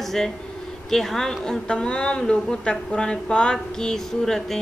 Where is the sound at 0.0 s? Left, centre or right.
Centre.